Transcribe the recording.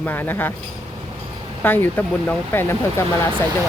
มานะคะ ตั้งอยู่ตำบลหนองแปนอำเภอกำมะลาไสยจังหวัด